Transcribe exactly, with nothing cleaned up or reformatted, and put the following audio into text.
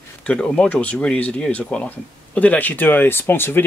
Good little modules, really easy to use, I quite like them. I did actually do a sponsored video.